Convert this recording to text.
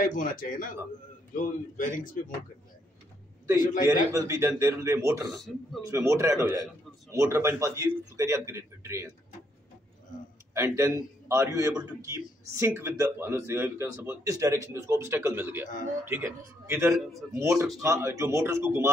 Type होना चाहिए ना, जो बेयरिंग्स पे मूव करता है। नहीं, bearing will be, then there will be motor ना, इसमें मोटर ऐड हो जाएगा। मोटर बन पाती है, सह करे drain. And then are you able to keep sync with the, you can suppose इस डायरेक्शन में उसको ऑब्स्टेकल मिल गया, ठीक है, इधर मोटर का जो मोटर्स को घुमा।